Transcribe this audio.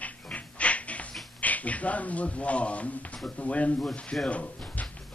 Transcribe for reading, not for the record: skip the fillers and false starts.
The sun was warm, but the wind was chill.